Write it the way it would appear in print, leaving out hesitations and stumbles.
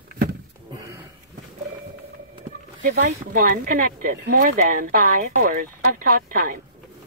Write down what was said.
Device 1 connected. More than 5 hours of talk time.